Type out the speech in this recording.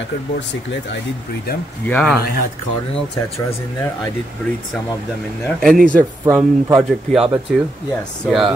Checkerboard cichlid, I did breed them. Yeah. And I had cardinal tetras in there. I did breed some of them in there. And these are from Project Piaba too? Yes. So